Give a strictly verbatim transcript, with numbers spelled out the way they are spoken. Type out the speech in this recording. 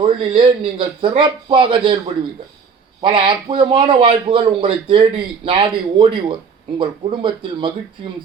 தொழிலிலே நீங்கள் சிறப்பாக செயல்படுவீர்கள். பல அற்புதமான வாய்ப்புகள் உங்களை தேடி நாடி ஓடி வரும். உங்கள் குடும்பத்தில் மகிழ்ச்சியும்.